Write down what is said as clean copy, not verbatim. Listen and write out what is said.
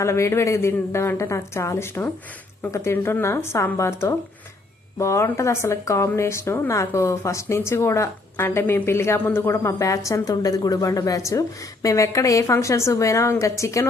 అలా వేడివేడిగా తినడం అంటే నాకు చాలా ఇష్టం. ఇంకా తింటున్నా సాంబార్తో, బాగుంటుంది అసలు కాంబినేషను. నాకు ఫస్ట్ నుంచి కూడా, అంటే మేము పెళ్లి ముందు కూడా మా బ్యాచ్ అంత ఉండేది, గుడిబండ బ్యాచ్. మేము ఎక్కడ ఏ ఫంక్షన్స్ పోయినా ఇంకా చికెన్.